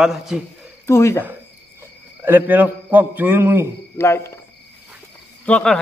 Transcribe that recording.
વાત સાચી. તું હુઈ જા. એટલે પેલો કોક જોયું મુઈ લાઈટ. ચોકડ.